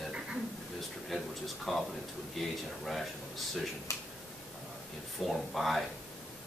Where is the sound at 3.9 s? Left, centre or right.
Left.